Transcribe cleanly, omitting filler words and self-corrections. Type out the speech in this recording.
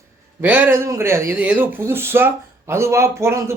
வேறு எதுவும் கிடையாது. இது ஏதோ புதுசாக அதுவாக பிறந்து.